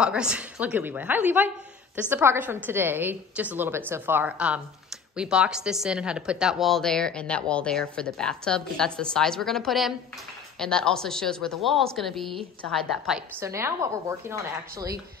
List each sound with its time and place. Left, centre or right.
0.0 s a woman's voice: centre